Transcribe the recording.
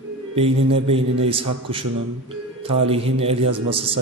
Beynine beynine İshak kuşunun, talihin el yazması.